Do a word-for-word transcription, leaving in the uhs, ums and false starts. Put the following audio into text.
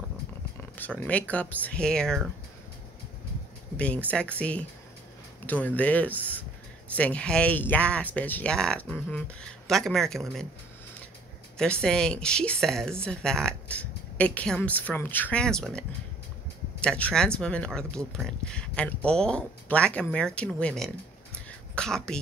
Certain makeups, hair, being sexy, doing this, saying, hey, yes, bitch, yes. Mm-hmm. Black American women. They're saying, she says that it comes from trans women, that trans women are the blueprint, and all Black American women copy.